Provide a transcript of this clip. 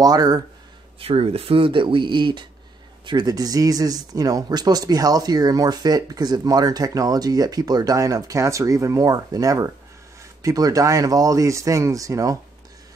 Water, through the food that we eat, through the diseases. You know, we're supposed to be healthier and more fit because of modern technology, yet people are dying of cancer even more than ever. People are dying of all these things, you know.